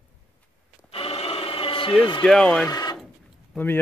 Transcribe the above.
She is going. Let me